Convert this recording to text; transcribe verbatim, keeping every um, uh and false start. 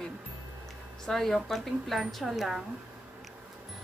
So, yung konting plancha lang.